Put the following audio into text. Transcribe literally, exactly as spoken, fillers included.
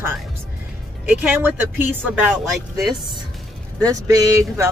Times. It came with a piece about like this, this big, about.